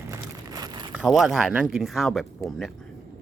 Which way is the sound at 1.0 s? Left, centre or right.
Centre.